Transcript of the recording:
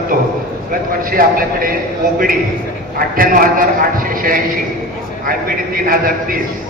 गतवर्षी आपल्याकडे OPD 98,886, IPD 3030.